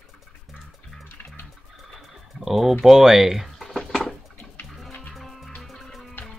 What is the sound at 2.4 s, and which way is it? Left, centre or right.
Speech, centre.